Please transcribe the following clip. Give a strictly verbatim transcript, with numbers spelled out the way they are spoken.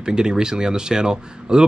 Been getting recently on this channel. A little